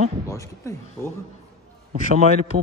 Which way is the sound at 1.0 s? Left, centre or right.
Centre.